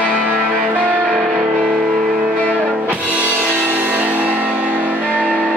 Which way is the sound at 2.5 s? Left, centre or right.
Right.